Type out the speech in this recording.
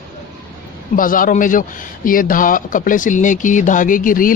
बाज़ारों में जो ये कपड़े सिलने की धागे की रील।